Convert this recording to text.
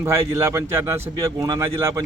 ભાઈ જિલ્લા પંચાયતના સભ્ય, ગુણાના જિલ્લા.